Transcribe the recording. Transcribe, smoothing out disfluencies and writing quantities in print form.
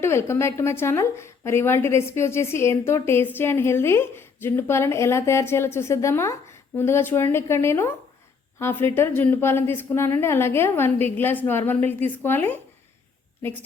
Welcome back to my channel. మరి ఇవాళ recipe వచ్చేసి ఎంతో tasty and healthy జున్ను పాలను ఎలా తయారు చేయాలో చూసేద్దామా. ముందుగా చూడండి, ఇక్కడ నేను హాఫ్ లీటర్ జున్ను పాలను తీసుకున్నానండి. అలాగే 1 big glass normal milk తీసుకోవాలి. నెక్స్ట్.